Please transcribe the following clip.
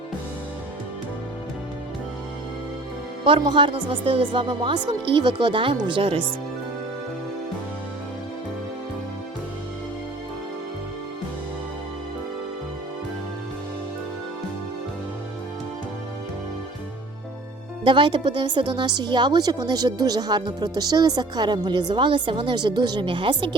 Форму гарно змастили з вами маслом і викладаємо вже рис. Давайте подивимося до наших яблучок, вони вже дуже гарно протушилися, карамелізувалися, вони вже дуже м'ягесенькі.